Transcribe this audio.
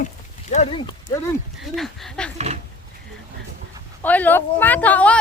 อย่าดึงอย่าดึงอย่าดึง โอ้ยลบมาเถอะโอ้ย